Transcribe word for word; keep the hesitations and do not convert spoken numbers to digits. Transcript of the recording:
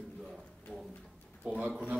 Da on polako.